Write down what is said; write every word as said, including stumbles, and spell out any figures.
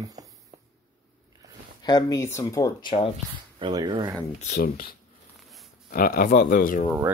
Had me some pork chops earlier and some, I, I thought those were